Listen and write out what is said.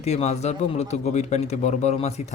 দিয়ে মাছ ধরবো। মূলত গভীর পানিতে বড় বড় মাছই।